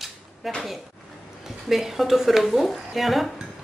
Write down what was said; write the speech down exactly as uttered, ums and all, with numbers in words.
راحين. باهي، حطو في الروبو تاعنا.